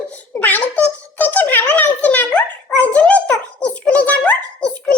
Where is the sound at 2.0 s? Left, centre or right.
Centre.